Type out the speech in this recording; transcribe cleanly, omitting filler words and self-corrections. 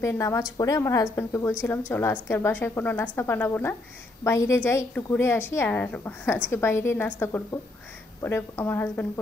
নামাজ পড়ে আমার হাজব্যান্ডকে বলছিলাম চলো আজকে আর বাসায় কোনো নাস্তা বানাবো না, বাইরে যাই একটু ঘুরে আসি, আর আজকে বাইরে নাস্তা করব। পরে আমার হাজব্যান্ড।